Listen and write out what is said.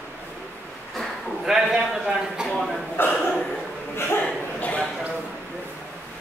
Irail kan me pahn pwukoa nan